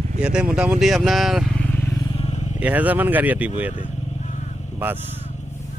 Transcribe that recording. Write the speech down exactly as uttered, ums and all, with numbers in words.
ইয়াতে মোটামুটি আপোনাৰ এহেজাৰমান গাড়ী আটিব ইয়াতে, বাছ।